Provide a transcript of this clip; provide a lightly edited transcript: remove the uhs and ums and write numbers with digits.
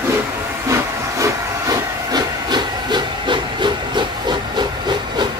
(no speech)